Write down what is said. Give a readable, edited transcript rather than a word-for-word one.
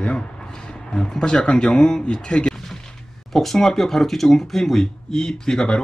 콩팥이 약한 경우 이 태계 복숭아뼈 바로 뒤쪽 움푹 패인 부위, 이 부위가 바로.